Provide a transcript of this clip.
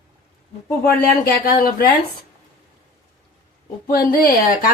உப்பு போடலையான்னு கேட்காதுங்க ஃப்ரெண்ட்ஸ். உப்பு வந்து.